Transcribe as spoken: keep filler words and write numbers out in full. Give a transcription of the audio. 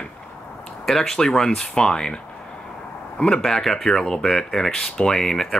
It actually runs fine. I'm gonna back up here a little bit and explain